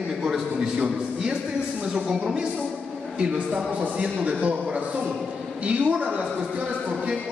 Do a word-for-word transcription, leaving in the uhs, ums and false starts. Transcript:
En mejores condiciones. Y este es nuestro compromiso y lo estamos haciendo de todo corazón. Y una de las cuestiones por qué